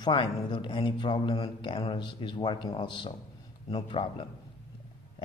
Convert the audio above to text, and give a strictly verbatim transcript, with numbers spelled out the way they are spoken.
Fine without any problem, and cameras is working also, no problem.